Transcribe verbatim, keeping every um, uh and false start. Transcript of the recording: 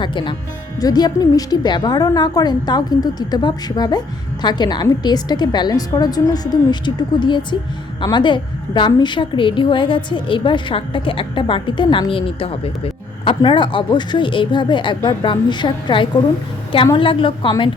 থাকে না। যদি আপনি মিষ্টি ব্যবহারও না করেন, তাও কিন্তু তিতভাব সেভাবে থাকে না। আমি টেস্টটাকে ব্যালেন্স করার জন্য শুধু মিষ্টিটুকু দিয়েছি। আমাদের ব্রাহ্মী শাক রেডি হয়ে গেছে। এইবার শাকটাকে একটা বাটিতে নামিয়ে নিতে হবে। আপনারা অবশ্যই এইভাবে একবার ব্রাহ্মী শাক ট্রাই করুন। কেমন লাগলো কমেন্ট।